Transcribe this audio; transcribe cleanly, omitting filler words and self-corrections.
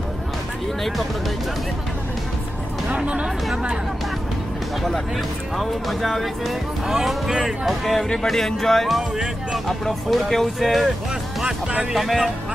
એ નહીં પકડો તો. આવો, મજા આવે છે. Okay, everybody enjoy. આપણો ફૂડ કેવું છે? આપણે તમે.